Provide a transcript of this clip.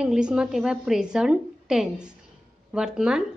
ઇંગ્લિશમાં કહેવાય present tense, વર્તમાન.